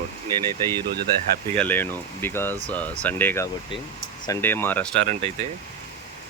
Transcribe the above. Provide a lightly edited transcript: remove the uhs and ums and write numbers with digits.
నేనైతే ఈ రోజైతే హ్యాపీగా లేను, because Sunday కాబట్టి. సండే మా రెస్టారెంట్ అయితే.